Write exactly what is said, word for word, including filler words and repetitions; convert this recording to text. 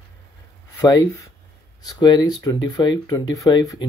five square is twenty-five, twenty-five.